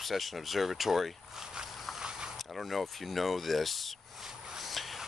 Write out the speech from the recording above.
Session Observatory. I don't know if you know this,